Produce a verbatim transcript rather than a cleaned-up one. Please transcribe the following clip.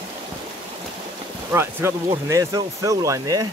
Right, so I've got the water in there. There's a little fill line there.